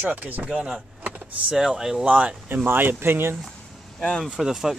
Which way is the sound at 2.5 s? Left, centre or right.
Right.